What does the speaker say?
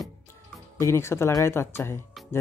लेकिन एक साथ लगाए तो अच्छा है।